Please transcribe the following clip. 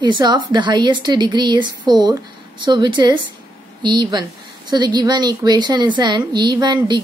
Is of the highest degree is 4, so which is even. So the given equation is an even.